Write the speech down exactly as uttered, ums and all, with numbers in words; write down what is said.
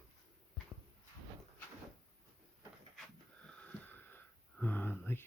Мынакей.